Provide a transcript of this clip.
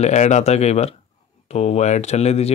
Add आता है कई बार, तो वो ऐड चलने दीजिए।